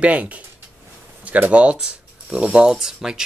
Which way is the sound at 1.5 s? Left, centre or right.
Centre.